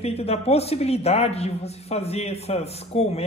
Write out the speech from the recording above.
Respeito da possibilidade de você fazer essas colmeias.